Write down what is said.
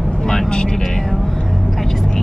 Lunch today. Too. I just ate.